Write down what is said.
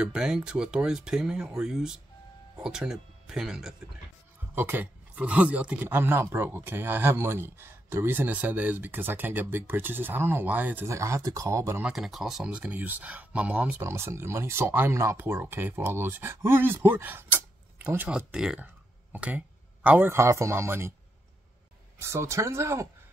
Your bank to authorize payment or use alternate payment method. Okay, for those of y'all thinking I'm not broke, okay, I have money. The reason I said that is because I can't get big purchases. I don't know why. It's like I have to call, but I'm not gonna call, so I'm just gonna use my mom's, but I'm gonna send her the money. So I'm not poor, okay? For all those, oh, he's poor. Don't y'all dare, okay? I work hard for my money. So turns out